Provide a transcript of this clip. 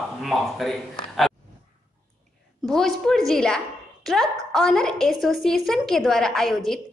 माफ करें। भोजपुर जिला truck honour association के द्वारा आयोजित।